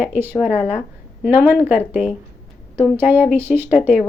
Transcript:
ईश्वराला नमन करते. तुमच्या या विशिष्टतेवर.